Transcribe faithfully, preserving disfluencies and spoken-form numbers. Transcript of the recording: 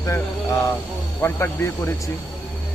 Contract বিয়ে করেছি।